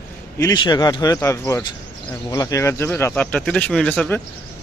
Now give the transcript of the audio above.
ইলিশিয়া ঘাট হয়ে তারপর ভোলা খেয়াঘাট যাবে। রাত 8টা 30 মিনিটে ছাড়বে।